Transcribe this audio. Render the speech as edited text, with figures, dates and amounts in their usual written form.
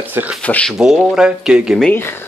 Sich verschworen gegen mich.